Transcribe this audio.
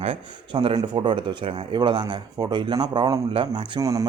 So அந்த 2 photo எடுத்து வச்சுருங்க. இவ்வளோ தாங்க. ஃபோட்டோ இல்லைனா ப்ராப்ளம் இல்லை. மேக்ஸிமம் அந்த மாதிரி.